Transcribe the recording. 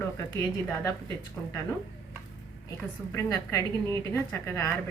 1 KG దాదాపు తెచ్చుకుంటాను. ఇక శుభ్రంగా కడిగి నీట్గా చక్కగా.